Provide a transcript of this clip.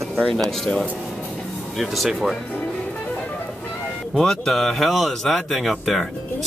Very nice, Taylor. What do you have to say for it? What the hell is that thing up there?